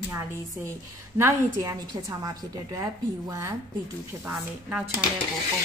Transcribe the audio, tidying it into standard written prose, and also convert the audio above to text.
ညလေးစိတ်နောက်ရေကျကနေဖြတ်ချမှာဖြစ်တဲ့အတွက် B1 B2 ဖြစ်သွားမယ်။နောက် channel ကိုပုံ